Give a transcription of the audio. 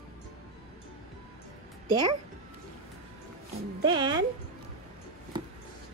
There. And then,